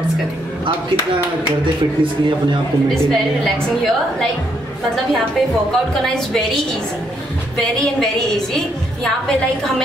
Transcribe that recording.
करेंगे। आप कितना करते फिटनेस के लिए अपने आप को? It is very relaxing here, like मतलब यहाँ पे वर्कआउट करना is very easy, very and very easy. यहाँ पे लाइक हमें।